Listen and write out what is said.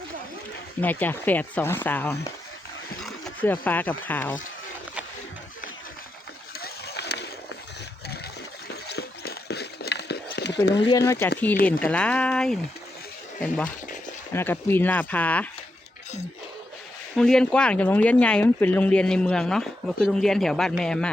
เนี่ยจ้ะแฝดสองสาว เสื้อฟ้ากับขาว เป็นโรงเรียนว่าจะที่เล่นก็หลายนี่ เห็นบ่ อันนั้นก็ปีนหน้าผา โรงเรียนกว้างจากโรงเรียนใหญ่มันเป็นโรงเรียนในเมืองเนาะมันคือโรงเรียนแถวบ้านแม่มา